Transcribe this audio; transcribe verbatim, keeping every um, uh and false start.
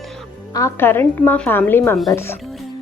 ఆ కరెంట్ మా family members.